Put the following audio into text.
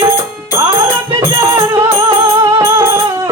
ஆரம்பித்தானோ.